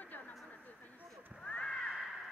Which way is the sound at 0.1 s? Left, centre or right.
Left.